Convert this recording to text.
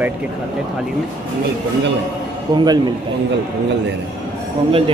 बैठ के खाते हैं थाली में। पोंगल है, पोंगल मिलता है, पोंगल दे रहे हैं, पोंगल दे।